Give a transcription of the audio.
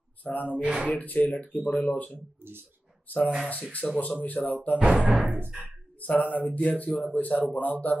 શાળાનો main gate છે એ લટકી પડેલો છે. જી સર. શાળાના શિક્ષકો સમયસર આવતા નથી. શાળાના વિદ્યાર્થીઓને કોઈ સારું ભણાવતા.